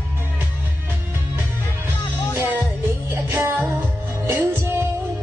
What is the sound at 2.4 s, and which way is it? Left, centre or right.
Music, right.